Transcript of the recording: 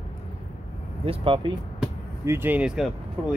This puppy, Eugene is going to put all